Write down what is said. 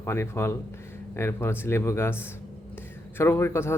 পানি ফল, এরপর হচ্ছে লেবু গাছ। সর্বোপরি কথা।